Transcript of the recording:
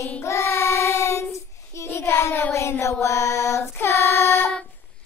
England, you're gonna win the World Cup.